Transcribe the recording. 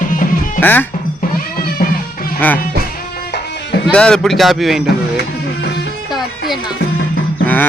ஆ ஆ, இந்த இப்படி காப்பி வாங்கிட்டு வந்தது. ஆ.